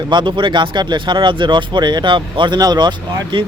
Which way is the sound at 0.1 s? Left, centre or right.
Right.